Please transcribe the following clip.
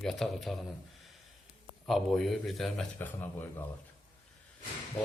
Yataq otağının aboyu, bir də mətbəxin aboyu qalıb.